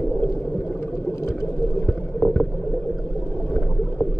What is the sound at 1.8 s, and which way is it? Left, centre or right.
Boat, centre.